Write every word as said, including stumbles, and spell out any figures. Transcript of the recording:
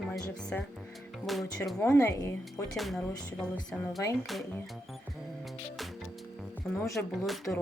Майже все було червоне, і потім нарощувалося новеньке, і воно вже було здорове.